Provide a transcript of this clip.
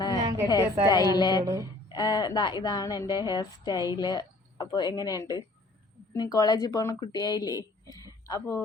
Hair style ഇതാണ് എന്റെ hair style. അപ്പോൾ എങ്ങനെയുണ്ട്? നീ കോളേജിൽ പോണ കുട്ടിയായില്ലേ? അപ്പോൾ.